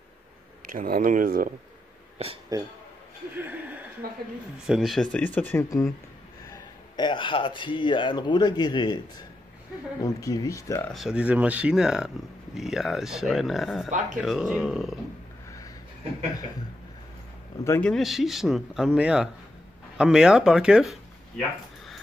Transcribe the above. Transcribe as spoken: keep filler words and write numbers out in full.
Keine Ahnung wieso. Seine Schwester ist dort hinten. Er hat hier ein Rudergerät und Gewichte. Schau diese Maschine an. Ja, schau an. Oh. Und dann gehen wir schießen am Meer. Am Meer, Barkev? Ja.